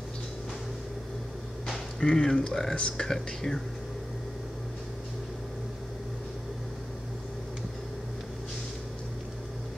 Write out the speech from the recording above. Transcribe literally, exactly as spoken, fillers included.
And last cut here.